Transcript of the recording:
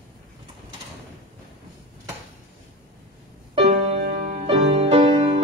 (no speech)